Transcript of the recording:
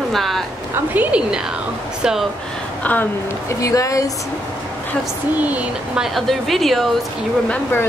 That I'm painting now. So if you guys have seen my other videos, you remember